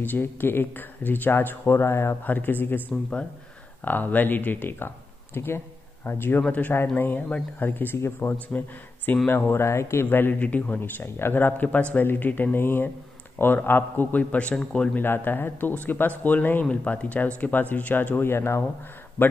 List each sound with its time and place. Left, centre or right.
0.0 s speech: left
2.2 s speech: left
3.8 s speech: left
10.0 s speech: left
15.0 s speech: left